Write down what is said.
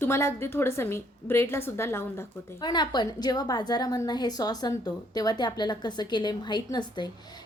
तुम्हाला अगदी थोडंसं मी ब्रेडला सुद्धा लावून दाखवते. पण आपण जेव्हा बाजारामधनं हे सॉस आणतो तेव्हा ते आपल्याला कसं केलंय माहीत नसतंय.